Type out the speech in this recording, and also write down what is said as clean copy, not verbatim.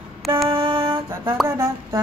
Da da da da da.